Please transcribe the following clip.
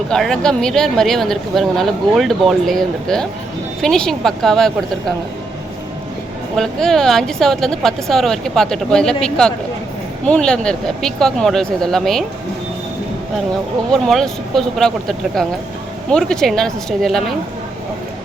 அழகாக மிரர் மாதிரியே வந்திருக்கு பாருங்க. நல்ல கோல்டு பால்லேயே வந்திருக்கு. ஃபினிஷிங் பக்காவாக கொடுத்துருக்காங்க. உங்களுக்கு 5 சவரத்துலேருந்து 10 சவரம் வரைக்கும் பார்த்துட்ருக்கோம். இதில் பீகாக் 3லேருந்து இருக்குது. பீகாக் மாடல்ஸ் இது எல்லாமே பாருங்கள். ஒவ்வொரு மாடலும் சூப்பர் சூப்பராக கொடுத்துட்ருக்காங்க. முறுக்கு செயின் தானே சிஸ்டர் இது எல்லாமே? ஓகே.